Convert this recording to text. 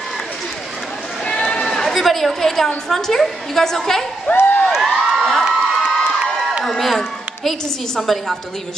Everybody okay down front here? You guys okay? Yeah? Oh man, hate to see somebody have to leave a